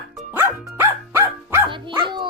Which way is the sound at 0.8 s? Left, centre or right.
Centre.